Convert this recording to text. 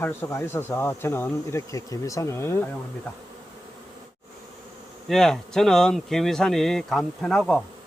할 수가 있어서 저는 이렇게 개미산을 사용합니다. 예, 저는 개미산이 간편하고